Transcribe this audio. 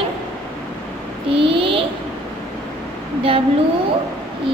T W.